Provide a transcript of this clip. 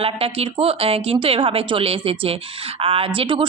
কালারটা কিন্তু এভাবে চলে এসেছে। আর যেটুকু।